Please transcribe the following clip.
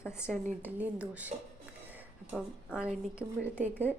ഫസ്റ്റാണ് ഇഡ്ഡലിയും ദോശ. അപ്പം ആളെണീക്കുമ്പോഴത്തേക്ക്.